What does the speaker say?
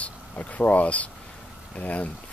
across, and